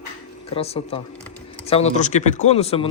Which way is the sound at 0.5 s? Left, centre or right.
Centre.